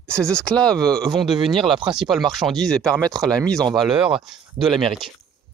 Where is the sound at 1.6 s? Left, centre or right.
Centre.